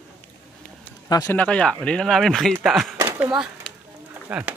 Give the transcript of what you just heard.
Nasaan na kaya? Hindi na namin makita. Tuma. Saan?